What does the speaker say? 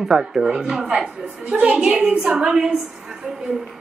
Factor. Hygiene factor. So we change But again, if everything. someone has happened in